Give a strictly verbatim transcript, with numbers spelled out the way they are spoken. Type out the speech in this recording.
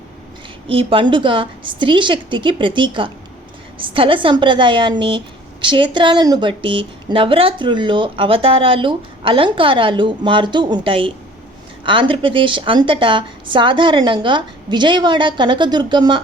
ఈ పండుగ స్త్రీ శక్తికి ప్రతీక. స్థల సంప్రదాయాన్ని, క్షేత్రాలను బట్టి నవరాత్రుల్లో అవతారాలు, అలంకారాలు మారుతూ ఉంటాయి. ఆంధ్రప్రదేశ్ అంతటా సాధారణంగా విజయవాడ కనకదుర్గమ్మ.